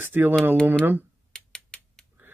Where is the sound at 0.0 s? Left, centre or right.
Right.